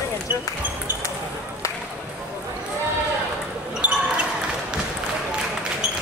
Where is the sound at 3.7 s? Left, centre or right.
Centre.